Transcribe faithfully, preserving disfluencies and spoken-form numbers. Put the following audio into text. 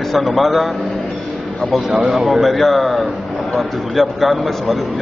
Σαν ομάδα, από, από μεριά, από, από τη δουλειά που κάνουμε, σοβαρή δουλειά.